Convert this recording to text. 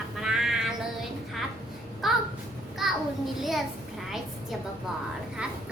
มานานเลยนะครับ ก็อุ่นมีเรื่องเซอร์ไพรส์จะมาบอกนะครับ